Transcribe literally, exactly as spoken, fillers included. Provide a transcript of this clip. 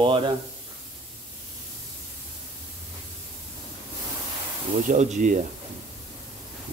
Bora. Hoje é o dia.